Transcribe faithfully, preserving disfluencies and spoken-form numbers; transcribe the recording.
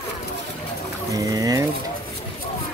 And